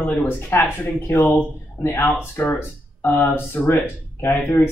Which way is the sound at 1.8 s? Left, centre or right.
Left.